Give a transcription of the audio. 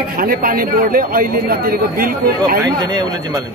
खानेपानी बोर्डले अहिले नतिरेको बिलको फाइन चाहिँ उसले जिम्मा लिनु।